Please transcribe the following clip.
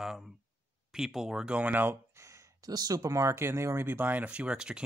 People were going out to the supermarket and they were maybe buying a few extra